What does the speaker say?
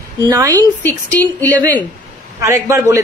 9 16 11 আরেকবার বলে।